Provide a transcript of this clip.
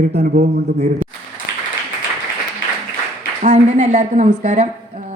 നേരിട്ട് അനുഭവമുണ്ട്, നേരിട്ട്. ആദ്യം തന്നെ എല്ലാവർക്കും നമസ്കാരം.